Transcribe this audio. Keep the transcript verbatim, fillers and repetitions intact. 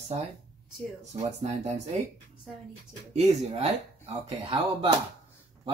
Side. Two. So what's nine times eight? Seventy-two. Easy, right? Okay, how about